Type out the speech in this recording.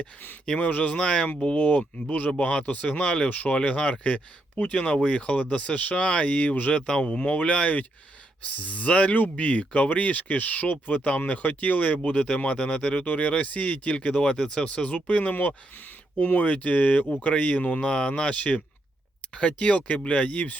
І ми вже знаємо, було дуже багато сигналів, що олігархи Путіна виїхали до США і вже там вмовляють за любі коврижки, що б ви там не хотіли, будете мати на території Росії, тільки давайте це все зупинимо, умовить Україну на наші хотілки, блядь, і все.